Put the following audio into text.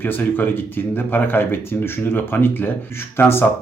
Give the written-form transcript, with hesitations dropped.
Piyasa yukarı gittiğinde para kaybettiğini düşünür ve panikle düşükten sat.